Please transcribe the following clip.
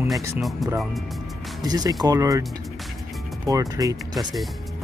Next, no, brown. This is a colored portrait kasi.